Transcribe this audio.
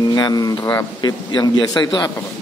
Dengan rapid yang biasa itu apa, Pak?